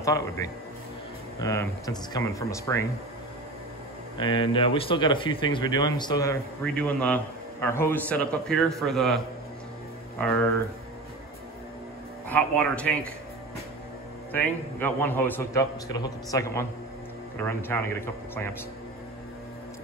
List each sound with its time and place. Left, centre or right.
0.0 s speech: centre
4.2 s a man's voice: centre
12.3 s a man's voice: centre
14.3 s speech: centre